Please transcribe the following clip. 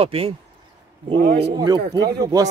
Hein? O meu público gosta.